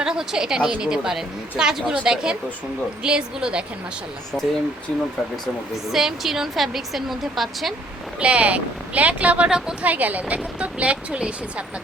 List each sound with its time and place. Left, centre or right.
0.0 s a woman's voice: centre
5.7 s a woman's voice: centre
8.2 s a woman's voice: right
9.8 s speech: right